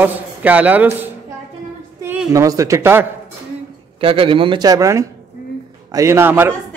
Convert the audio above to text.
क्या हाल है आरुष? नमस्ते। नमस्ते, ठीक ठाक। क्या कर रही मम्मी, चाय बनानी? आइए ना हमारे।